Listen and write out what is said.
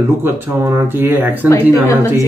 Look अच्छा होना चाहिए, एक्शन सीन आना चाहिए।